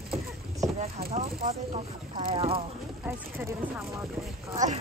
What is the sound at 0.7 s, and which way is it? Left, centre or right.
Rowboat, centre.